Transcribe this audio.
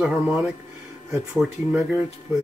A harmonic at 14 megahertz, but